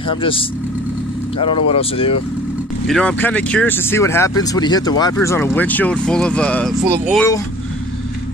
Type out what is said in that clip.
I don't know what else to do. You know, I'm kind of curious to see what happens when you hit the wipers on a windshield full of oil.